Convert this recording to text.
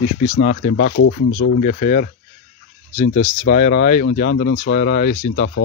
Bis nach dem Backofen so ungefähr sind es zwei Reihen und die anderen zwei Reihen sind da.